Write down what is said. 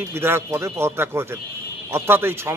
বিধায়ক পদে পদত্যাগ করেছেন। অর্থাৎ এই 6